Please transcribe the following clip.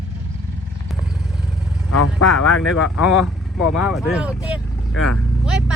เอาป้าว่างได้ก่อนเอาบอกมาบัดนี้ เอาติ อ่า โอ้ยป